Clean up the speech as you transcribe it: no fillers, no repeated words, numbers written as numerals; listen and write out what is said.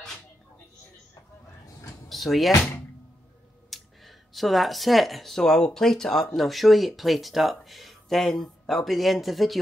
So yeah, so that's it. So I will plate it up and I'll show you it plated up. Then that'll be the end of the video.